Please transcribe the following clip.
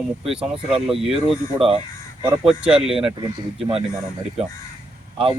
30 సంవత్సరాల్లో ఏ రోజు కూడా పొరపచ్చాలు లేనటువంటి ఉద్యమాన్ని మనం నడిపాం. ఆ.